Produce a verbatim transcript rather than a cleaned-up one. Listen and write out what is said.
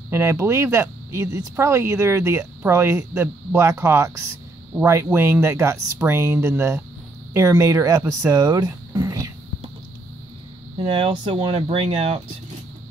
And I believe that it's probably either the probably the Blackhawks right wing that got sprained in the Air Mater episode. And I also want to bring out